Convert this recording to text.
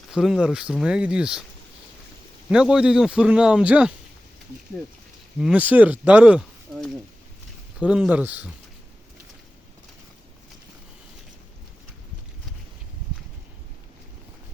Fırın karıştırmaya gidiyoruz. Ne koyduydun fırına amca? Mısır. Mısır, darı. Aynen. Fırın darısı.